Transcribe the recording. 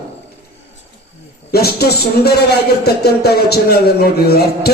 ಎಷ್ಟು ಸುಂದರವಾಗಿರ್ತಕ್ಕಂಥ ವಚನ ಅದ ನೋಡ್ರಿ. ಅರ್ಥ.